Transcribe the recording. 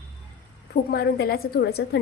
फूक मारून त्याला असं थोडंसं थंड.